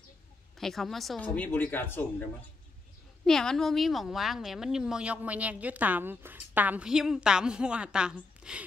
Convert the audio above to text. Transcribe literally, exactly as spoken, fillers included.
ให้เขามาส่ง เขามีบริการส่งกันมั้ย เนี่ยมันบ่มีหม่องว่างแหมมันอยู่มอยอกมอแยกอยู่ตามตามพิมพ์ตามหัวตาม